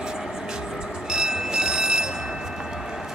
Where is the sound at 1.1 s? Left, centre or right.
Centre.